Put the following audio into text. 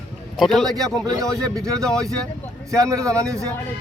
কত লাগিয়া কমপ্লেন দেওয়া হয়েছে, বিডিওর দেওয়া হয়েছে, চেয়ারম্যানের জানানি হয়েছে।